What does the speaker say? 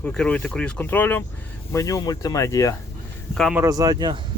Ви керуєте круїз-контролем, меню мультимедіа. Камера задня.